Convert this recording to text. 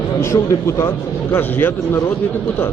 Ішов депутат, каже, я народний депутат.